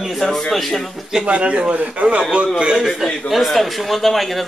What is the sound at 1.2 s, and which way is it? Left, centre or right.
A man's voice, right.